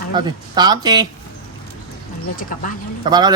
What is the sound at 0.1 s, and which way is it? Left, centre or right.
Speech, centre.